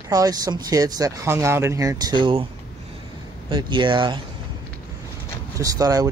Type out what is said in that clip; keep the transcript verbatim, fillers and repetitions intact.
Probably some kids that hung out in here too. But yeah, just thought I would.